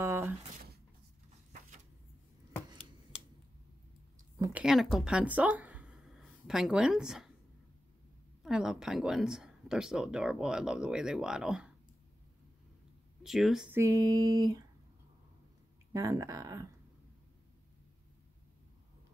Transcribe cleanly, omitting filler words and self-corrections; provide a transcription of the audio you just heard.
Mechanical pencil. Penguins. I love penguins. They're so adorable. I love the way they waddle. Juicy Nana.